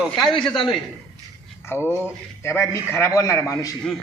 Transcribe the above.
काय विषय चालू आहे? अहो त्या बाय, मी खरा बोलणार माणूस आहे.